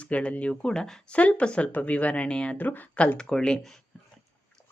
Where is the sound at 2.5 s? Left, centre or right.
Left.